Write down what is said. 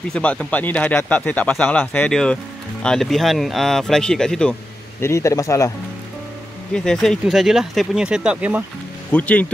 Tapi sebab tempat ni dah ada atap, saya tak pasang lah. Saya ada lebihan flysheet kat situ. Jadi tak ada masalah. Okey, saya rasa itu sajalah saya punya setup kemah. Kucing tu.